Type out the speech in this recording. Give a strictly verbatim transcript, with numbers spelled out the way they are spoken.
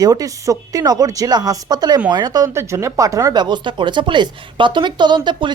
দেহটি শক্তিনগর জেলা হাসপাতালে ময়নাতদন্তের জন্য পাঠানোর ব্যবস্থা করেছে পুলিশ। প্রাথমিক তদন্তে পুলিশ।